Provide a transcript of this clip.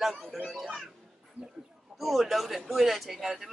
လောက်ကိုတော်တော်ကြာသူ့ကိုလုံးတဲ့တွေးတဲ့အချိန်ကျတော့ကျမ။